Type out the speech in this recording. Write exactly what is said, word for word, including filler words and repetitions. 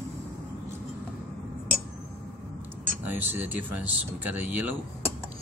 Now you see the difference. We got a yellow.